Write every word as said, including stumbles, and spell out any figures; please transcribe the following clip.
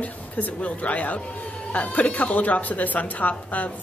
'cause it will dry out. Uh, put a couple of drops of this on top of